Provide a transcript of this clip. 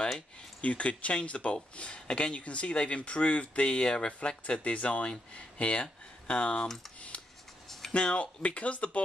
You could change the bulb. Again, you can see they've improved the reflector design here. Now, because the